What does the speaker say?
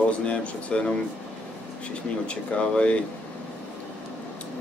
Přece jenom všichni očekávají.